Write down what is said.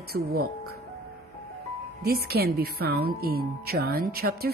To walk. This can be found in John chapter